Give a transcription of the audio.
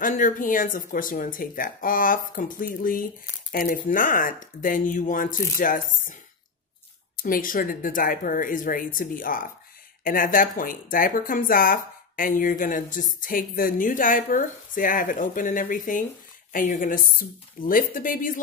underpants, of course, you want to take that off completely. And if not, then you want to just make sure that the diaper is ready to be off. And at that point, diaper comes off, and you're going to just take the new diaper. See, I have it open and everything. And you're going to lift the baby's